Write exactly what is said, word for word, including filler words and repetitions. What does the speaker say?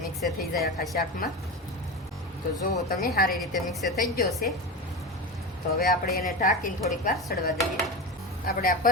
Mix થઈ જાય આખા શાકમાં. તો જુઓ તમે, સારી રીતે મિક્સ થઈ ગયો છે. તો હવે આપણે એને ઢાંકીને થોડીક વાર સડવા દઈએ. આપણે આ.